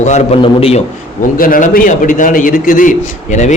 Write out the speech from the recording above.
புகார் பண்ண முடியும்? உங்கள் நிலைமை அப்படித்தானே இருக்குது. எனவே.